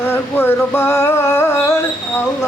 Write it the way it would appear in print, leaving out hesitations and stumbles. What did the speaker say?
કોઈ રબાર.